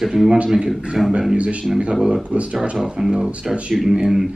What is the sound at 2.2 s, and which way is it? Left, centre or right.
Speech, right.